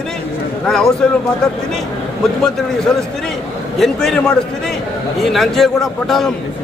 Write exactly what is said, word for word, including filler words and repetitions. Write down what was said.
ನಾನು ಅವಸರ ಮಾತಾಡ್ತೀನಿ, ಮುಖ್ಯಮಂತ್ರಿಗಳಿಗೆ ಸಲ್ಲಿಸ್ತೀನಿ, ಎನ್ಕ್ವೈರಿ ಮಾಡಿಸ್ತೀನಿ. ಈ ನಂಜೇಗೌಡ ಪಟಾಲಂ.